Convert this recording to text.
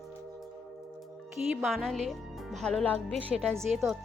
কী বানালে ভালো লাগবে সেটা যে।